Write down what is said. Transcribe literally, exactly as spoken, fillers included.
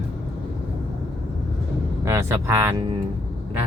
เอ่อสะพาน ด้าน